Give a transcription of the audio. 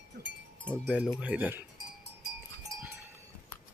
और बैलों का इधर।